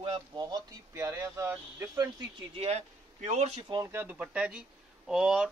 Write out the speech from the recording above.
हुआ है, बहुत ही प्यारे सा डिफरेंट सी चीजें हैं। प्योर शिफॉन का दुपट्टा है जी और।